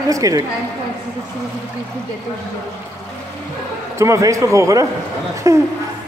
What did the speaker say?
Das geht weg. Tu mal Facebook hoch, oder?